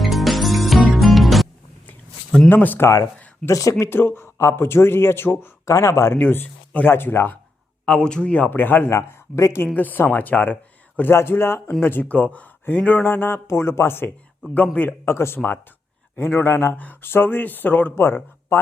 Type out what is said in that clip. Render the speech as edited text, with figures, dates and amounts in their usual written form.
નમસ્કાર દર્શક મિત્રો, આપ જોઈ રહ્યા છો કાનાબાર ન્યૂઝ રાજુલા. આવો જોઈએ આપણે હાલના બ્રેકિંગ સમાચાર. રાજુલા નજીક હિંડોરણાના પુલ પાસે ગંભીર અકસ્માત. હિંડોરણાના સર્વિસ રોડ પર.